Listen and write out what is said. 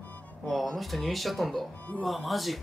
ああ、あの人入院しちゃったんだ。うわ、マジ。